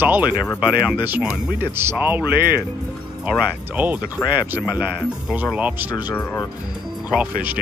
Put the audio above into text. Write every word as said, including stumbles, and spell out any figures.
Solid, everybody, on this one. We did solid. All right. Oh, the crabs in my lab. Those are lobsters or, or crawfish.